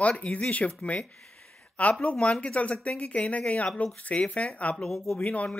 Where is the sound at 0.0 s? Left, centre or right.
Left.